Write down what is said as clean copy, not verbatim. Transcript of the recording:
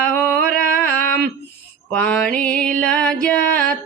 હો રામ, પાણી લાગ્યા.